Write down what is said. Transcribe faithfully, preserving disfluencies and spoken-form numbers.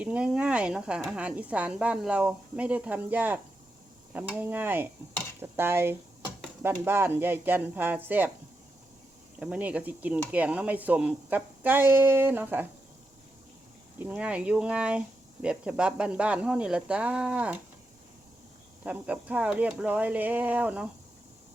กินง่ายๆเนาะคะอาหารอีสานบ้านเราไม่ได้ทำยาก ทำง่ายๆ สไตล์ บ้านๆยายจันพาแซ่บ แต่มื้อนี้ก็สิกินแกงหน่อไม้ส้มกับไก่เนาะค่ะ กินง่ายอยู่ง่าย แบบฉบับบ้านๆเฮานี่ละจ้า ทำกับข้าวเรียบร้อยแล้วเนาะ